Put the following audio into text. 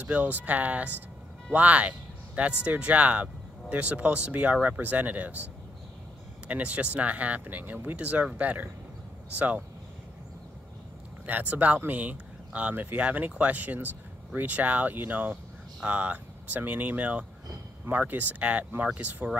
Bills passed. Why? That's their job. They're supposed to be our representatives. And it's just not happening. And we deserve better. So that's about me. If you have any questions, reach out, you know, send me an email, marcus@marcus4.